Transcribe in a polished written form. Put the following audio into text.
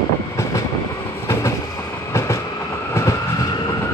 (no speech)